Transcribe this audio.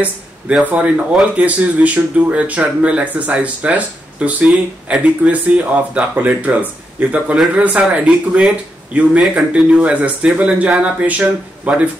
Therefore, in all cases, we should do a treadmill exercise test to see adequacy of the collaterals. If the collaterals are adequate, you may continue as a stable angina patient, but if